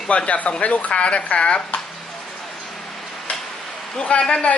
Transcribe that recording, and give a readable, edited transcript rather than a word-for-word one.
ก่อนจะส่งให้ลูกค้านะครับ ลูกค้าท่านใด